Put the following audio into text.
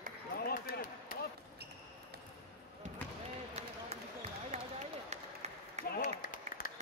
Aferin. Evet, haydi haydi haydi. Bravo.